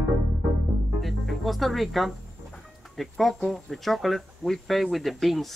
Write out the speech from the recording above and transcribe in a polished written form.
In Costa Rica, the cocoa, the chocolate, we pay with the beans.